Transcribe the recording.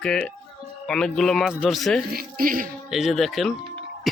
অনেকগুলো মাছ ধরছে, এই যে দেখেন।